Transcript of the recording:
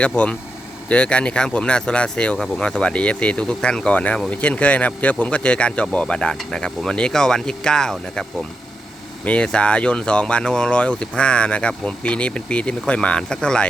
ครับผมเจอกันอีกครั้งผมหน้าโซลาร์เซลล์ครับผมมาสวัสดี FC ทุกท่านก่อนนะครับผมเช่นเคยนะครับเจอผมก็เจอการเจาะบ่อบาดาลนะครับผมวันนี้ก็วันที่ 9 นะครับผม เมษายน 2565 นะครับผมปีนี้เป็นปีที่ไม่ค่อยหมานสักเท่าไหร่